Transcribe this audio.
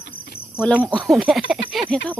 Walang.